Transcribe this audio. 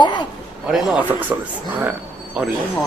あれの浅草です。はい。あれです。